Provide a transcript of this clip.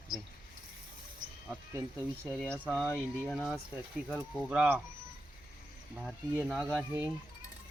अत्यंत विषारी असा Indian spectacled cobra, भारतीय नाग आहे.